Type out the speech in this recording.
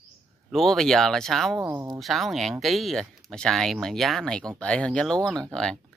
Lúa bây giờ là 6.000 ký rồi, mà xài mà giá này còn tệ hơn giá lúa nữa các bạn.